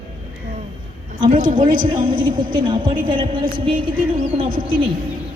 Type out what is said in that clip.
আমরা তো বলেছিলাম, আমরা যদি করতে না পারি তাহলে আপনারা সিবিআইকে দিন, আমার কোনো আপত্তি নেই।